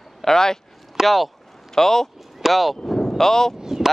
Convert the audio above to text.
Alright, go, go, go, go.